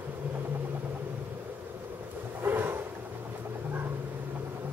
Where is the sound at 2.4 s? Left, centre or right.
Right.